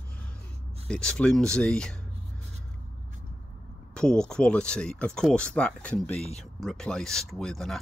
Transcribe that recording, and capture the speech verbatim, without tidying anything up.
It's flimsy, poor quality. Of course, that can be replaced with an